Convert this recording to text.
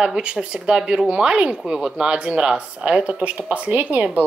Обычно всегда беру маленькую вот на один раз, а это то, что последнее было.